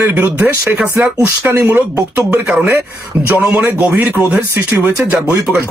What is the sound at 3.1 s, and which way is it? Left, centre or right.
Speech, right.